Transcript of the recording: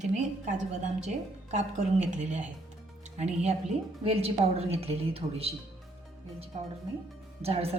इथे मी काजू बदामचे काप करून घेतलेले आहेत आणि ही आपली वेलची पावडर घेतलेली आहे थोडीशी. वेलची पावडर मी जाडसर.